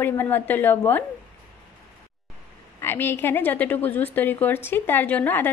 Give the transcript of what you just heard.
পরিমাণ মতো লবণ। আমি এখানে যতটুকু জুস তৈরি করছি তার জন্য আধা